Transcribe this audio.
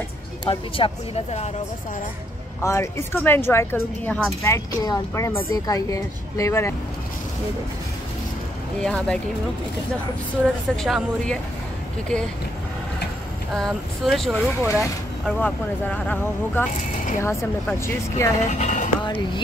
और पीछे आपको ये नज़र आ रहा होगा सारा, और इसको मैं एंजॉय करूँगी यहाँ बैठ के। और बड़े मज़े का ये फ्लेवर है। ये देखो, ये यहाँ बैठी हुई हूँ, कितना खूबसूरत इस वक्त शाम हो रही है क्योंकि सूरज ग़ुरूब हो रहा है और वो आपको नज़र आ रहा होगा। यहाँ से हमने परचेज़ किया है और ये।